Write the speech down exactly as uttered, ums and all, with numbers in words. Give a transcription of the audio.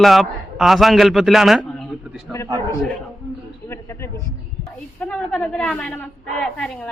ആ- ആ സങ്കല്പത്തിലാണ്. ഇവിടുത്തെ പ്രതിഷ്ഠ. ഇപ്പൊ നമ്മൾ പറഞ്ഞത് രാമായണ മാസത്തെ കാര്യങ്ങളാണ്.